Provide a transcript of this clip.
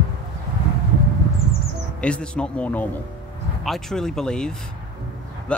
Is this not more normal? I truly believe that